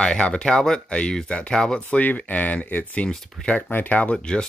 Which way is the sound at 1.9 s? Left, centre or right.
Left.